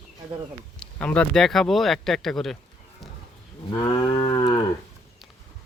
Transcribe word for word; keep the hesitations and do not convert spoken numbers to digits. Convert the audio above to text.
আমরা দেখাবো একটা একটা করে।